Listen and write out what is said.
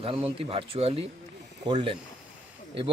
প্রধানমন্ত্রী ভার্চুয়ালি করলেন। এবং